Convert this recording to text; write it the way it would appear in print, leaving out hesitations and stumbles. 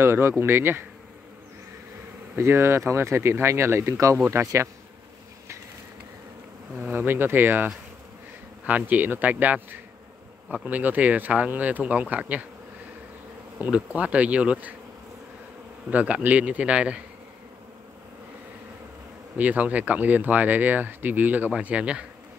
Rồi cũng đến nhé. Bây giờ Thông sẽ tiến hành lấy từng câu một ra xem. Mình có thể hạn chế nó tách đàn, hoặc mình có thể sang thùng ong khác nhé. Cũng được quá trời nhiều luôn. Rồi gắn liền như thế này đây. Bây giờ Thông sẽ cầm cái điện thoại đấy để review cho các bạn xem nhé.